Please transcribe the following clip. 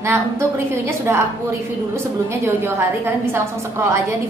Nah, untuk reviewnya sudah aku review dulu sebelumnya jauh-jauh hari. Kalian bisa langsung scroll aja di